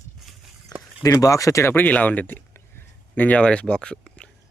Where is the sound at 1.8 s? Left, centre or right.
Left.